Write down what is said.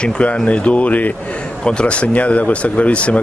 5 anni duri contrassegnati da questa gravissima